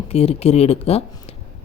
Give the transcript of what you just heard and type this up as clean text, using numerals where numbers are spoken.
കീറി കീറി എടുക്കുക.